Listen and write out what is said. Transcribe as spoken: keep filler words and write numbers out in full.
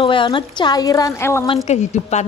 Weono cairan elemen kehidupan.